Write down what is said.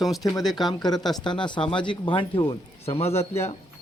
संस्थेमध्ये काम करत असताना सामाजिक भान ठेवून समाजातल्या.